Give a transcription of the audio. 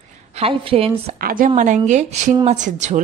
Hi friends, आज हम बनाएंगे শিং মাছের ঝোল।